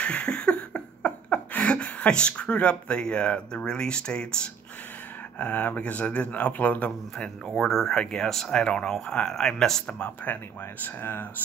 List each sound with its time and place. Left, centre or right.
0.0 s a sound: centre
5.4 s a man's voice: left
7.4 s speech: centre; by 11.2 s left